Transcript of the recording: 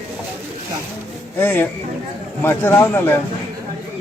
ए, मातशें राव नाल्यार.